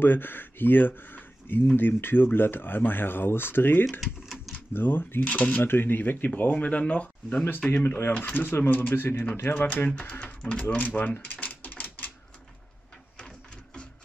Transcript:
Hier in dem Türblatt einmal herausdreht. So, die kommt natürlich nicht weg, die brauchen wir dann noch. Und dann müsst ihr hier mit eurem Schlüssel mal so ein bisschen hin und her wackeln und irgendwann